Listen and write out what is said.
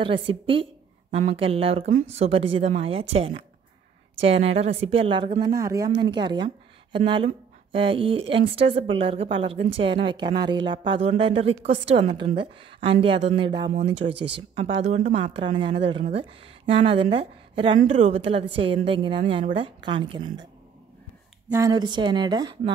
Recipe നമുക്കെല്ലാവർക്കും സുപരിചിതമായ ചേന. ചേനയുടെ റെസിപ്പി എല്ലാവർക്കും തന്നെ അറിയാമെന്ന് എനിക്കറിയാം. എന്നാലും ഈ യങ്സ്റ്റേഴ്സ് പിള്ളേർക്ക് പലർക്കും ചേന വെക്കാൻ അറിയില്ല. അപ്പോൾ അതുകൊണ്ട് അതിന്റെ റിക്വസ്റ്റ് വന്നിട്ടുണ്ട്, ആൻറ്റി അതൊന്ന് ഇടാമോ എന്ന് ചോദിച്ചേച്ചും. അപ്പോൾ അതുകൊണ്ട് മാത്രമാണ് ഞാനത് ഇടുന്നത്. ഞാനതിന്റെ രണ്ട് രൂപത്തിൽ അത് ചെയ്യുന്നത് എങ്ങനെയാണെന്ന് ഞാനിവിടെ കാണിക്കുന്നുണ്ട്. ഞാനൊരു ചേനയുടെ